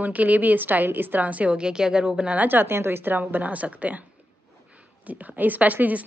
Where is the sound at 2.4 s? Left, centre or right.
Right.